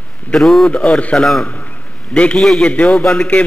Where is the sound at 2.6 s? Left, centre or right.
Left.